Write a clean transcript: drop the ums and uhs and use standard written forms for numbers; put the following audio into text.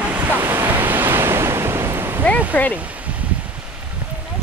Very pretty.